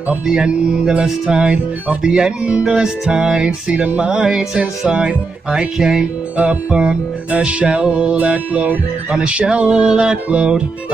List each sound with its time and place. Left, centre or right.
0.3 s music: centre